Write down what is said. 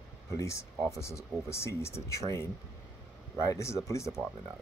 police officers overseas to train, right? This is a police department now.